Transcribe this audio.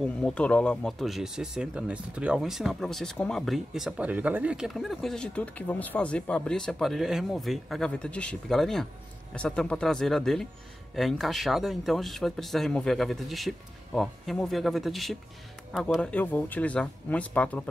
O Motorola Moto G60. Nesse tutorial vou ensinar para vocês como abrir esse aparelho. Galerinha, aqui a primeira coisa de tudo que vamos fazer para abrir esse aparelho é remover a gaveta de chip. Galerinha, essa tampa traseira dele é encaixada, então a gente vai precisar remover a gaveta de chip. Ó, remover a gaveta de chip. Agora eu vou utilizar uma espátula.